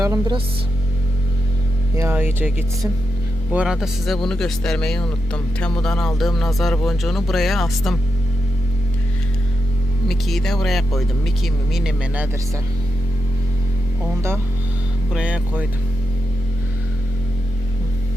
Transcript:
Biraz. Yağ iyice gitsin. Bu arada size bunu göstermeyi unuttum. Temu'dan aldığım nazar boncuğunu buraya astım. Mickey'yi de buraya koydum. Mickey mi Minnie mi nedirse. Onu da buraya koydum.